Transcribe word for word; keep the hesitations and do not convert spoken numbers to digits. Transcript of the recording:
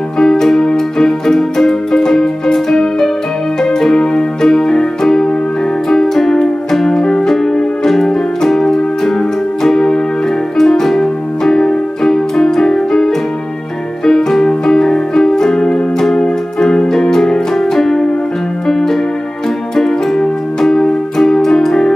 (no speech)